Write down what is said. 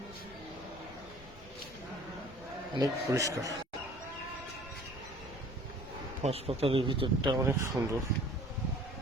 অনেক পরিষ্কার। হাসপাতালের ভিতরটা অনেক সুন্দর।